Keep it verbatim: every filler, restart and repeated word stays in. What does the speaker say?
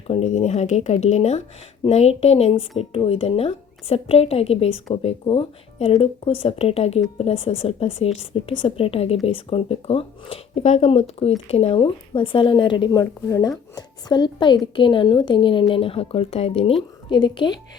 ಇಟ್ಕೊಂಡಿದ್ದೀನಿ. ಹಾಗೆ ಕಡಲೆನ ನೈಟೇ ನೆನೆಸ್ಬಿಟ್ಟು ಇದನ್ನು ಸಪ್ರೇಟಾಗಿ ಬೇಯಿಸ್ಕೋಬೇಕು. ಎರಡಕ್ಕೂ ಸಪ್ರೇಟಾಗಿ ಉಪ್ಪನ್ನ ಸ್ವಲ್ಪ ಸ್ವಲ್ಪ ಸೇರಿಸ್ಬಿಟ್ಟು ಸಪ್ರೇಟಾಗಿ ಬೇಯಿಸ್ಕೊಳ್ಬೇಕು. ಇವಾಗ ಮೊದಲು ಇದಕ್ಕೆ ನಾವು ಮಸಾಲಾನ ರೆಡಿ ಮಾಡ್ಕೊಳ್ಳೋಣ. ಸ್ವಲ್ಪ ಇದಕ್ಕೆ ನಾನು ತೆಂಗಿನೆಣ್ಣೆನ ಹಾಕ್ಕೊಳ್ತಾ ಇದ್ದೀನಿ. ಇದಕ್ಕೆ.